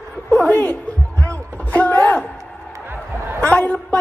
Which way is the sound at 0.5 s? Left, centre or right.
Left.